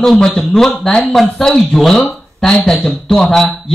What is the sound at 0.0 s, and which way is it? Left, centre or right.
A man's voice, centre.